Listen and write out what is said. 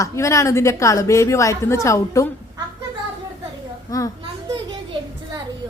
ഇവനാണ് ഇതിന്റെ ആള്. ബേബി വയറ്റുന്ന ചവിട്ടും. നന്ദു ജനിച്ചതറിയോ?